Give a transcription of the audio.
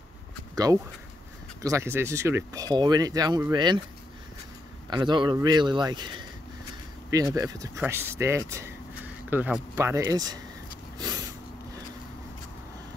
go, because like I said, it's just going to be pouring it down with rain, and I don't want to really like be in a bit of a depressed state because of how bad it is.